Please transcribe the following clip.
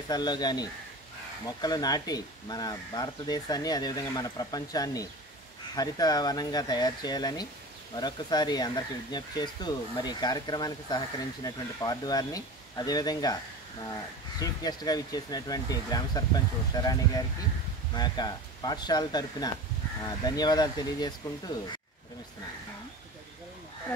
దేశాల్లో కానీ మొక్కలు నాటి మన భారతదేశాన్ని, అదేవిధంగా మన ప్రపంచాన్ని హరితవనంగా తయారు చేయాలని మరొకసారి అందరికీ విజ్ఞప్తి చేస్తూ, మరి కార్యక్రమానికి సహకరించినటువంటి పార్డు వారిని, అదేవిధంగా చీఫ్ గెస్ట్గా విచ్చేసినటువంటి గ్రామ సర్పంచ్ ఉషారాణి గారికి మా యొక్క పాఠశాల తరపున ధన్యవాదాలు తెలియజేసుకుంటూ విరమిస్తున్నాను.